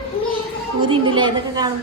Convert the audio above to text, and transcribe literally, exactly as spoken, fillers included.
പൂതിയുണ്ടല്ലേ ഇതൊക്കെ കാണുമ്പോ?